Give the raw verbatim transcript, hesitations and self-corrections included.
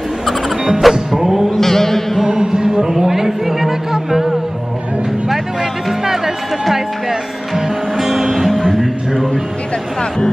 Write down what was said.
Suppose I told you I When is he gonna come out? By the way, this is not a surprise guest. You tell me. Ethan, stop.